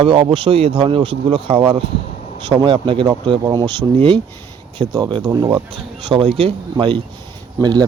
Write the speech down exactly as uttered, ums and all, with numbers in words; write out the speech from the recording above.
তবে অবশ্যই এ ধরনের ওষুধগুলো খাওয়ার সময় আপনাকে ডক্টরের পরামর্শ নিয়েই খেতে হবে। ধন্যবাদ সবাইকে। মাই মেডিল্যাব।